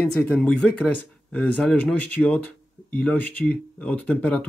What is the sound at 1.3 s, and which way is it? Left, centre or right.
Speech, left.